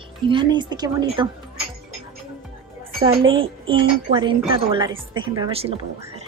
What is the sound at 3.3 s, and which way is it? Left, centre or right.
Speech, centre.